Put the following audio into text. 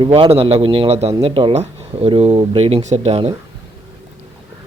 ഒരുപാട് നല്ല കുഞ്ഞുങ്ങളെ തന്നിട്ടുള്ള ഒരു ബ്രീഡിങ് സെറ്റാണ്.